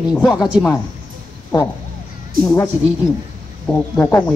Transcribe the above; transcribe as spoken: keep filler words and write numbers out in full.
年画到这摆，哦，因为我是里长，无无讲话。